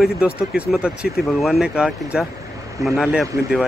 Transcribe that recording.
थी दोस्तों, किस्मत अच्छी थी, भगवान ने कहा कि जा मना ले अपनी दिवाली।